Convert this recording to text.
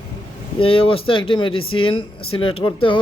এই অবস্থায় একটি মেডিসিন সিলেক্ট করতে।